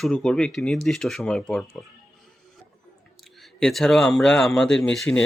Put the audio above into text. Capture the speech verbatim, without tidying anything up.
শুরু করবে একটি নির্দিষ্ট সময় পর পর। এছাড়াও আমরা আমাদের মেশিনে।